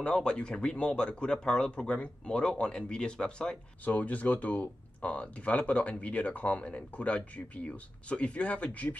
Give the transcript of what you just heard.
Now, but you can read more about the CUDA parallel programming model on NVIDIA's website. So just go to developer.nvidia.com and then CUDA GPUs. So if you have a GPU